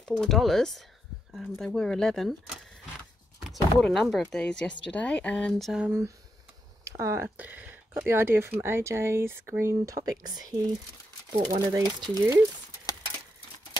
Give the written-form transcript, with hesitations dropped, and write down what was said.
$4. They were 11. So I bought a number of these yesterday, and I got the idea from AJ's Green Topics. He bought one of these to use.